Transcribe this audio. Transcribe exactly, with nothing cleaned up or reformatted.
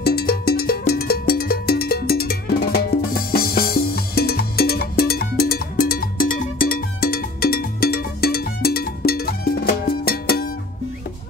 (no speech)